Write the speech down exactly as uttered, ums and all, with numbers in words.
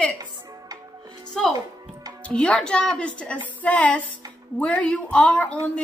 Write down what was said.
So your job is to assess where you are on this.